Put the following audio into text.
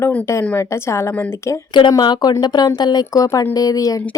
ఉంటాయి అన్నమాట చాలా మందికి. ఇక్కడ మా కొండ ప్రాంతాల్లో ఎక్కువ పండేది అంటే.